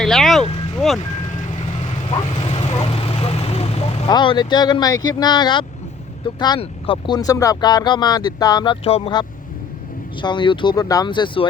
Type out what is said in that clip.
แล้วนู่น เอาเดี๋ยวเจอกันใหม่คลิปหน้าครับ ทุกท่านขอบคุณสำหรับการเข้ามาติดตามรับชมครับ ช่อง YouTube รถดำสวยๆ